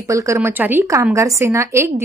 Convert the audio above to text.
कर्मचारी कामगार सेना एक.